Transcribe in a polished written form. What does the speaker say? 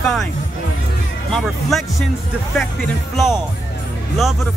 Fine. My reflections defected and flawed. Love of the